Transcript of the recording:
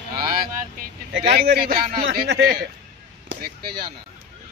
एक आध बार जाना, देखते जाना।